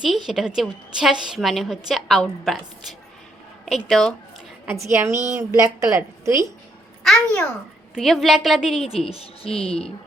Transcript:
সেটা হচ্ছে উচ্ছ্বাস, মানে হচ্ছে আউটবার্স্ট। এই তো আজকে আমি ব্ল্যাক কালার, তুই? আমিও। তুইও ব্ল্যাক কালার দিয়ে রেখেছিস কি?